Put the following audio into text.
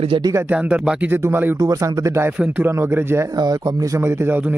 ठीक आहे. त्यानंतर बाकीचे तुम्हाला युट्यूबवर सांगतात ते डायफेन्थ्युरॉन वगैरे जे आहे कॉम्बिनेशनमध्ये त्याच्या अजून.